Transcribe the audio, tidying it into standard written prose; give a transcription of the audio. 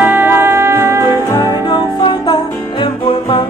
Nhưng 12 đâu phải ta, em vội mang.